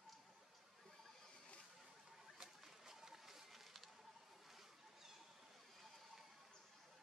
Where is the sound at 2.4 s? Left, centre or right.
Centre.